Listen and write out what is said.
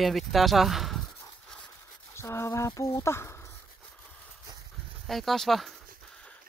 Pitää saa vähän puuta. Ei kasva.